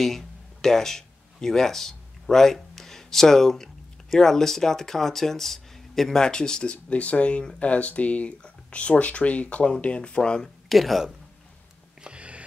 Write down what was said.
Us, right? So here I listed out the contents. It matches the same as the source tree cloned in from GitHub.